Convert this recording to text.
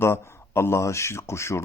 Allah'a şirk koşuyordu.